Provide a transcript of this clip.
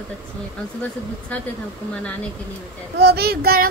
अच्छी है। हम सुबह से गुस्सा थे तो हमको मनाने के लिए बेचारे। वो भी गरम।